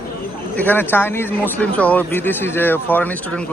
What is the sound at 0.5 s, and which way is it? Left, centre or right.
Speech, centre.